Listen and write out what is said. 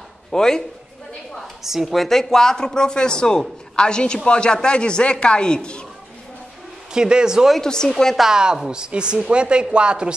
Oi? 54. 54, professor. A gente pode até dizer, Kaique, que 18 cinquenta avos e 54